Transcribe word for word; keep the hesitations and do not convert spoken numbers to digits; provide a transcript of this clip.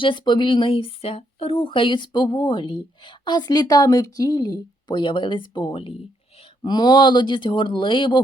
Вже сповільнився, рухаюсь поволі, а з літами в тілі появились болі. Молодість гордливо.